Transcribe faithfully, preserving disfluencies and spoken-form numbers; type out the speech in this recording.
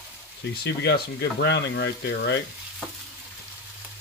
So you see we got some good browning right there, right?